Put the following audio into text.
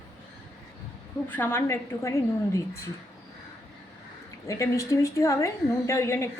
খুব সামান্য একটুখানি নুন দিচ্ছি, এটা মিষ্টি মিষ্টি হবে নুনটা, ওই জন্য একটু।